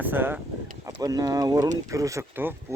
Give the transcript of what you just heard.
असं आपण वरून फिरू शकतो.